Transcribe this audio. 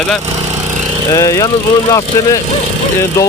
Yalnız bunun lastiğini.